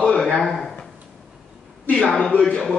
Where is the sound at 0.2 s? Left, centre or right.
Centre.